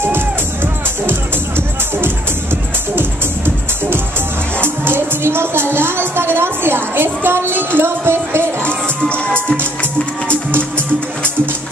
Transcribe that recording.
Recibimos a la Altagracia, Scarlett López Veras.